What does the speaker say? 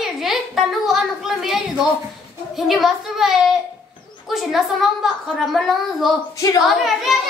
Re, tanü ano külemi aji do. Hindi master bai question asüngdangba kara melang do. Shiro. Are, are,